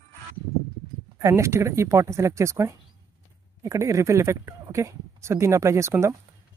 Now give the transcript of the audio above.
And next ఇక్కడ ఈ పార్ట్ని సెలెక్ట్ చేసుకొని ఇక్కడ ripple effect. Okay, so దీన్ని అప్లై చేసుకుందాం.